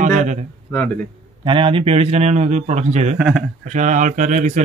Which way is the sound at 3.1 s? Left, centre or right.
Centre.